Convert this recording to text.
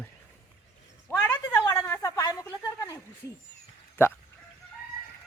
वाडा तिचा वाडा असा पाय मोकलं कर का नाही खुशी. जा.